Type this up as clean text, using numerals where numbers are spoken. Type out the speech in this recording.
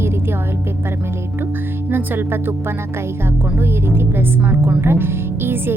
ಈ ರೀತಿ oil paper ಮೇಲೆ ಇಟ್ಟು ಇನ್ನೊಂದು ಸ್ವಲ್ಪ ತುಪ್ಪನ ಕೈಗೆ ಹಾಕ್ಕೊಂಡು ಈ ರೀತಿ ಪ್ರೆಸ್ ಮಾಡಿಕೊಂಡ್ರೆ ಈಸಿಯಾಗಿ.